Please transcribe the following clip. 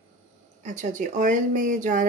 अच्छा जी, ऑयल में ये जा रहा।